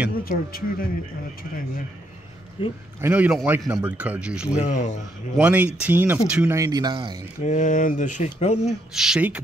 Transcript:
What's our 299? Yep. I know you don't like numbered cards usually. No. 118 of 299. And the Shake Milton. Shake.